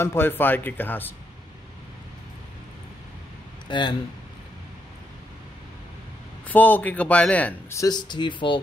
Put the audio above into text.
1.5 gigahertz and 4 GB RAM, 64.